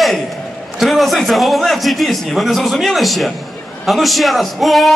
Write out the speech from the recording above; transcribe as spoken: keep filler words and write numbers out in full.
Три рази, це головне в цій пісні. Ви не зрозуміли ще? А ну ще раз.